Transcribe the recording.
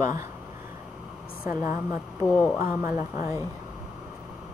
Salamat po, Ama Lakay.